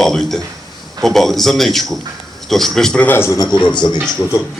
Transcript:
Побалуйте. Побалуйте. За ничку. Хто ж, ви ж привезли на курорт за ничку. Ото.